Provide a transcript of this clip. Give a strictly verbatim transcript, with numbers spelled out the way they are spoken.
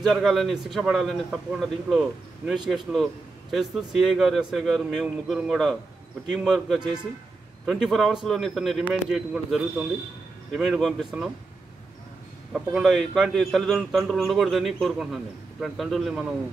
జరగాలని, శిక్ష పడాలని తప్పకుండా దీంట్లో ఇన్వెస్టిగేషన్లో చేస్తూ సిఐ గారు, ఎస్ఐ గారు, మేము ముగ్గురం కూడా టీం వర్క్గా చేసి ట్వంటీ ఫోర్ అవర్స్లోనే ఇతన్ని రిమైండ్ చేయడం కూడా జరుగుతుంది. రిమైండ్ పంపిస్తున్నాం. తప్పకుండా ఇట్లాంటి తల్లిదండ్రులు తండ్రులు ఉండకూడదని కోరుకుంటున్నాను నేను. ఇట్లాంటి తండ్రుల్ని మనం.